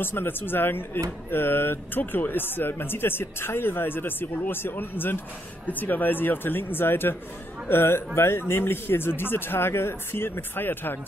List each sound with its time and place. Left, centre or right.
0.0 s speech: left